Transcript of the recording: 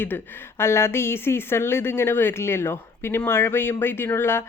ഇത്. അല്ലാതെ ഈ സീസണിൽ ഇതിങ്ങനെ വരില്ലല്ലോ. പിന്നെ മഴ പെയ്യുമ്പോൾ ഇതിനുള്ള